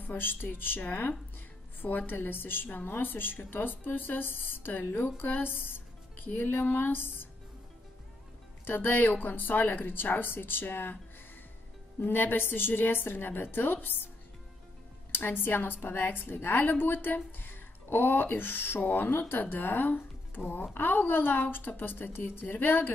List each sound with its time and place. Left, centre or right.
0.0 s a woman's voice: left
8.6 s a woman's voice: left
12.0 s a woman's voice: left